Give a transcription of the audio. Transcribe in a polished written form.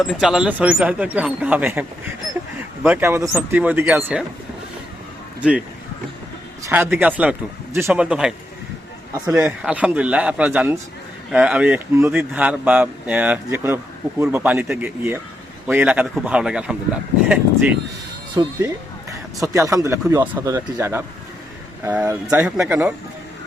চালালে শরীরটা হয়তো একটু হালকা হবে। বাকি আমাদের সব টিম ওইদিকে আছে। জি, ছায়ার দিকে আসলাম একটু। জি সম্মানিত ভাই, আসলে আলহামদুলিল্লাহ আপনারা জানেন আমি নদীর ধার বা যে কোনো পুকুর বা পানিতে গিয়ে ওই এলাকাতে খুব ভালো লাগে আলহামদুলিল্লাহ। জি সত্যি সত্যি আলহামদুলিল্লাহ খুবই অসাধারণ একটি জায়গা। যাই হোক না কেন।